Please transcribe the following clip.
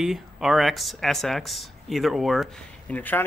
RX, SX, either or, and you're trying